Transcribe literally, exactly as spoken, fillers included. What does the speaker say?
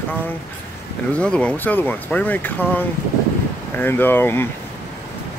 Kong, and there was another one. What's the other one? Spider-Man, Kong, and um.